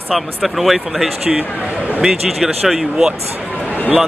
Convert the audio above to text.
Time I'm stepping away from the HQ. Me and Gigi are going to show you what London.